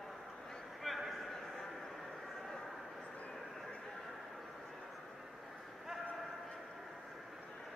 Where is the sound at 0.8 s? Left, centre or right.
Centre.